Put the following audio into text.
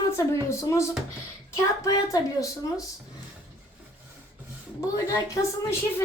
Atabiliyorsunuz. Kağıt para atabiliyorsunuz. Burada kasanın şifresi.